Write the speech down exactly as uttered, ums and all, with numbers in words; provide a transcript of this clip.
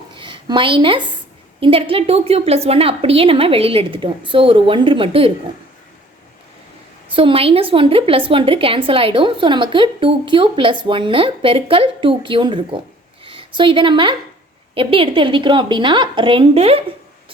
Minus இந்த இடத்துல two Q plus ஒன்று அப்படியே நம்ம வெளியில் எடுத்துட்டோம். ஸோ ஒரு ஒன்று மட்டும் இருக்கும். ஸோ மைனஸ் ஒன்று ப்ளஸ் ஒன்று கேன்சல் ஆகிடும். ஸோ நமக்கு two Q plus ஒன்று பெருக்கல் டூ கியூன்னு இருக்கும். ஸோ இதை நம்ம எப்படி எடுத்து எழுதிக்கிறோம் அப்படின்னா ரெண்டு.